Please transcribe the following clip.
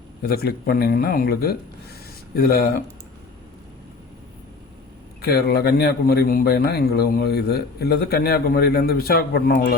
இதை கிளிக் பண்ணிங்கன்னா உங்களுக்கு இதில் கேரளா கன்னியாகுமரி மும்பைனா எங்களுக்கு உங்களுக்கு இது இல்லது கன்னியாகுமரியிலேருந்து விசாகப்பட்டினம் உள்ள.